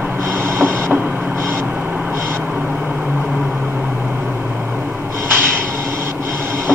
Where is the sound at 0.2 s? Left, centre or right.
Right.